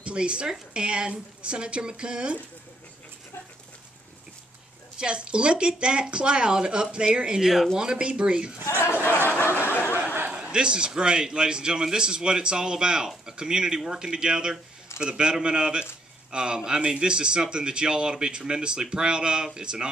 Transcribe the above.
Please, sir. And Senator McKoon? Just look at that cloud up there and you'll want to be brief. This is great, ladies and gentlemen. This is what it's all about, a community working together for the betterment of it. I mean, this is something that y'all ought to be tremendously proud of. It's an